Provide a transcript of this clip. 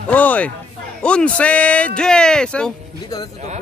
Oy. 11-10.